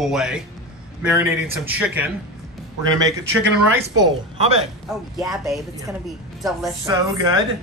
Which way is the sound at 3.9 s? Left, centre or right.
Centre.